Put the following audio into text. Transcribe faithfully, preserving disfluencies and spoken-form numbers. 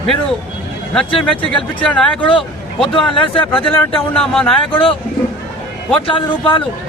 మీరు నచ్చి మెచ్చి గెలిపించిన నాయకుడు, పొద్దున లేస్తే ప్రజలంటే ఉన్న మా నాయకుడు కోట్లాది రూపాయలు.